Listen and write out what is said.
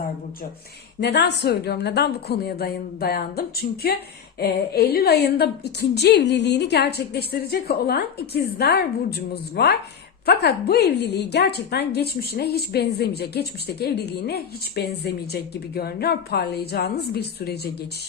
Burcu. Neden söylüyorum? Neden bu konuya dayandım? Çünkü Eylül ayında ikinci evliliğini gerçekleştirecek olan İkizler Burcumuz var. Fakat bu evliliği gerçekten geçmişine hiç benzemeyecek. Geçmişteki evliliğine hiç benzemeyecek gibi görünüyor. Parlayacağınız bir sürece geçiş.